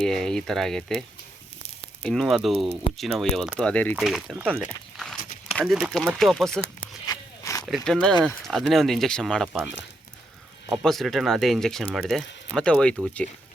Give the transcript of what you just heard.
ಈ ಥರ ಆಗೈತೆ, ಇನ್ನೂ ಅದು ಉಚ್ಚಿನ ಒಯ್ಯವಲ್ತು, ಅದೇ ರೀತಿಯಾಗೈತೆ ಅಂತಂದೆ. ಅಂದಿದ್ದಕ್ಕೆ ಮತ್ತೆ ವಾಪಸ್ಸು ರಿಟರ್ನ್ ಅದನ್ನೇ ಒಂದು ಇಂಜೆಕ್ಷನ್ ಮಾಡಪ್ಪ ಅಂದ್ರೆ, ವಾಪಸ್ ರಿಟರ್ನ್ ಅದೇ ಇಂಜೆಕ್ಷನ್ ಮಾಡಿದೆ, ಮತ್ತೆ ಹೋಯ್ತು ಉಚ್ಚಿ.